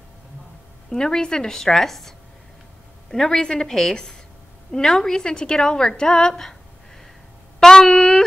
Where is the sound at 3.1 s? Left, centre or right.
Centre.